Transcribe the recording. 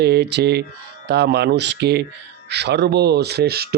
রয়েছে তা মানুষকে সর্বশ্রেষ্ঠ।